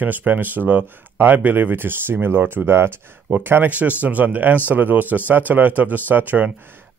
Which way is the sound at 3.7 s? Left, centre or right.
Right.